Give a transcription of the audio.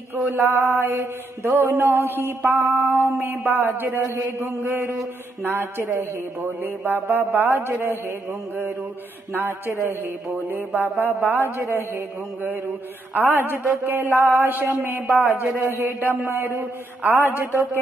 को लाए। दोनों ही पाँव में बाज रहे घुंघरू, नाच रहे भोले बाबा बाज रहे घुंघरू, नाच रहे भोले बाबा बाज रहे घुंघरू। आज तो कैलाश में बाज रहे डमरू, आज तो।